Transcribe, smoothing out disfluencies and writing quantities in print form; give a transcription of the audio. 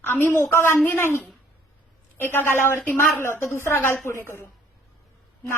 आम्ही मोका गांधी नाही, एका गालावरती मारलं तर दुसरा गाल पुढे करू.